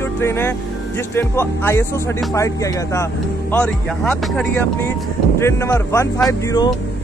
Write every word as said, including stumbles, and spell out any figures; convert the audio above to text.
Train है जिस train को I S O certified किया गया था। और यहाँ पे खड़ी है अपनी train number one five zero.